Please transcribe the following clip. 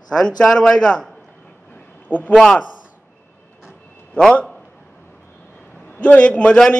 સાંજ 4 વાગ્યા, ઉપવાસ. જો એક મજાની.